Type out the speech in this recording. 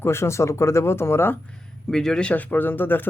Question solve করে দেবো। তোমরা ভিডিওটি শেষ পর্যন্ত দেখতে।